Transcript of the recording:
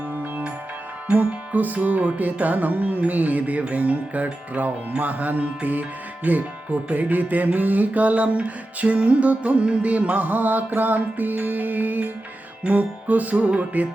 ముక్కుసూటితనం మీది వెంకట్రావు మహంతి, ఎక్కు పెడితే మీ కలం చిందుతుంది మహాక్రాంతి. ముక్కుసూటి.